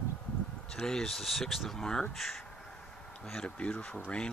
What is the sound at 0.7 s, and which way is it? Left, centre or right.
Speech, centre.